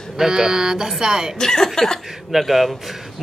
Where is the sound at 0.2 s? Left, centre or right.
Centre.